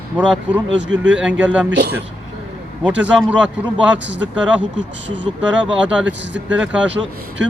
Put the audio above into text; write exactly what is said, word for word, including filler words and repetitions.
Muratpur'un özgürlüğü engellenmiştir. Morteza Muradpur'un bu haksızlıklara, hukuksuzluklara ve adaletsizliklere karşı tüm